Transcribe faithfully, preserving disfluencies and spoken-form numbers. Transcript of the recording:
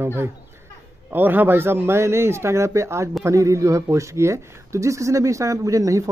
भाई। और हाँ भाई साहब, मैंने इंस्टाग्राम पे आज फनी रील जो है पोस्ट की है, तो जिस किसी ने भी इंस्टाग्राम पे मुझे नहीं।